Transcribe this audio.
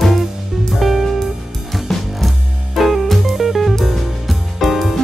(no speech)